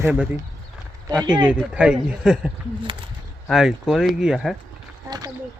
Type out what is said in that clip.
છે બધી પાકી ગઈ હતી, ખાઈ ગઈ. હા, એ કોરી ગયા હે. આ તો બહુ.